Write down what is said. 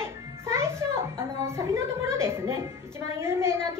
最初サビのところですね、一番有名な。